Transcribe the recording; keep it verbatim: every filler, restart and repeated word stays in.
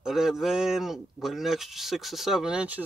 of that van with an extra six or seven inches.